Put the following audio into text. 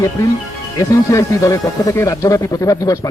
April এসইউসিআইসি দলের পক্ষ থেকে রাজ্যব্যাপী প্রতিবাদ দিবস।